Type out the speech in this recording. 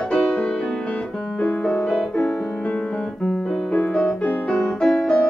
(no speech)